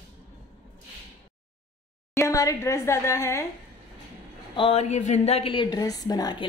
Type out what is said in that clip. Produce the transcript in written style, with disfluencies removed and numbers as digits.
ये हमारे ड्रेस दादा हैं और ये वृंदा के लिए ड्रेस बना के।